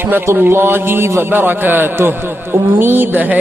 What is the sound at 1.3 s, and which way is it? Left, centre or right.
Speech, right.